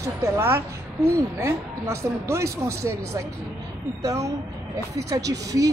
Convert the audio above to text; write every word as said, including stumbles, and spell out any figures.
Tutelar um, né? Nós temos dois conselhos aqui. Então, é, fica difícil.